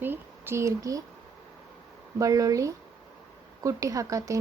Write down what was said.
ಜೀರಿಗೆ, ಬೆಳ್ಳುಳ್ಳಿ ಕುಟ್ಟಿ ಹಾಕತ್ತೇನೆ.